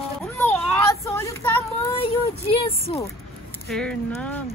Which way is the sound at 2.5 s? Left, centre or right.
Centre.